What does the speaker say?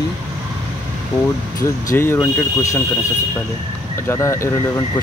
को जो JEE oriented question करें सबसे पहले, ज़्यादा इरेलीवेंट।